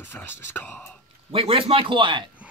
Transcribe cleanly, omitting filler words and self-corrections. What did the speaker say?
The fastest car. Wait, where's my car at?